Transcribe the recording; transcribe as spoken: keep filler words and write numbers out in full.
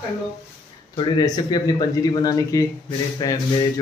थोड़ी रेसिपी अपनी पंजीरी बनाने की मेरे मेरे जो।